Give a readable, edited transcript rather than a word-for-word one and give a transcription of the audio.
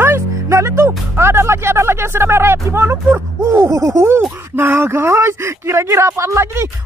Guys, nah lihat tuh, ada lagi yang sedang merayap di bawah lumpur. Nah guys, kira-kira apaan lagi nih?